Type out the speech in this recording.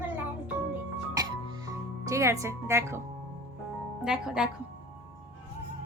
ঠিক আছে, দেখো দেখো দেখো।